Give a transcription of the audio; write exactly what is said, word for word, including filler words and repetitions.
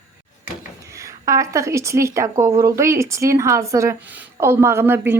Artıq içlik də qovruldu. İçliyin hazır olmağını bilmək.